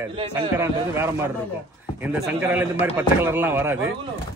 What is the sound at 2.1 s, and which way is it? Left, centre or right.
Speech, centre.